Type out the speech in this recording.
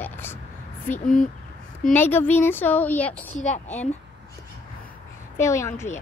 Mega Venusaur EX, see that M? Flareon GX.